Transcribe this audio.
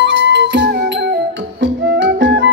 (no speech)